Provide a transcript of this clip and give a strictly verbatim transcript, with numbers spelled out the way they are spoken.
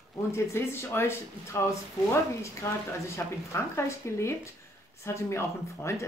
Und jetzt lese ich euch draus vor, wie ich gerade, also ich habe in Frankreich gelebt, das hatte mir auch ein Freund